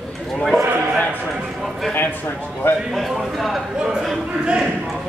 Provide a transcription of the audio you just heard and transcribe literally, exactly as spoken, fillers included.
Roll over to your hamstrings. Hamstrings. Go ahead.